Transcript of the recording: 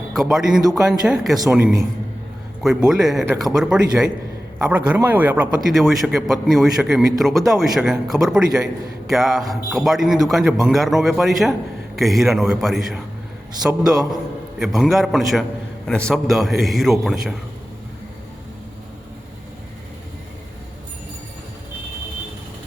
કબાડીની દુકાન છે કે સોનીની? કોઈ બોલે એટલે ખબર પડી જાય. આપણા ઘરમાં હોય, આપણા પતિદેવ હોઈ શકે, પત્ની હોઈ શકે, મિત્રો બધા હોઈ શકે, ખબર પડી જાય કે આ કબાડીની દુકાન છે, ભંગારનો વેપારી છે કે હીરાનો વેપારી છે. શબ્દ એ ભંગાર પણ છે અને શબ્દ એ હીરો પણ છે.